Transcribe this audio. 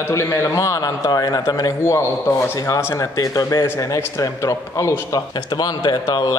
Tuli meille maanantaina tämmönen huolto, siihen asennettiin toi BCn Extreme Drop alusta ja sitten vanteet alle.